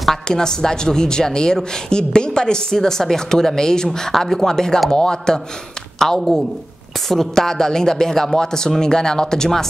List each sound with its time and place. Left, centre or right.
0.3 s a woman's voice: centre